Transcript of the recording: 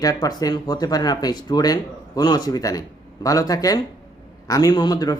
Person হতে পারেন, আপনি স্টুডেন্ট, কোনো অসুবিধা নেই। ভালো থাকেন। আমি মোহাম্মদ।